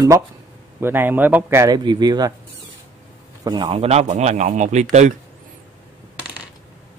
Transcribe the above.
Bóc bữa nay mới bóc ra để review thôi. Phần ngọn của nó vẫn là ngọn 1 ly 4.